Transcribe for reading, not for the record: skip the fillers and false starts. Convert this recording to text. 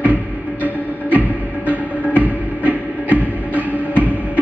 (no speech)